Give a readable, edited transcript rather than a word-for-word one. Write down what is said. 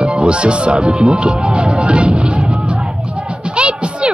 Você sabe o que montou. Ei, Psiu!